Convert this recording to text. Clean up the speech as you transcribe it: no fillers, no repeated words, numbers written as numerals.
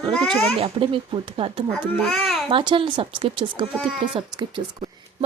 వరకు చూడండి, అప్పుడే మీకు పూర్తిగా అర్థమవుతుంది. మా ఛానల్ సబ్స్క్రైబ్ చేసుకోకపోతే ఇప్పుడే సబ్స్క్రైబ్ చేసుకోండి.